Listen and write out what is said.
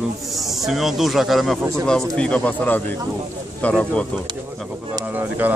Simion Duja, care mi-a făcut la Fiica Basarabiei cu Taragotul. Mi-a făcut aranjarea, adică.